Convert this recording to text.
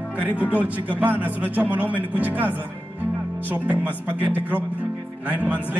Karibu Dolce Gabbana, si unajua mwanaume ni kujikaza. Shopping ma spaghetti crop 9 months later.